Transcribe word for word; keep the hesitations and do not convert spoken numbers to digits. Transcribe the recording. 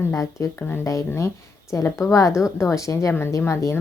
ഉണ്ടാക്കി വെക്കണുണ്ടായിരുന്നേ. ചിലപ്പോൾ പാതു ദോശയും ചമ്മന്തിയും മതിയെന്ന്.